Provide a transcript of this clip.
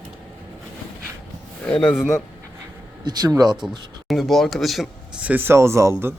En azından içim rahat olur. Şimdi bu arkadaşın sesi azaldı.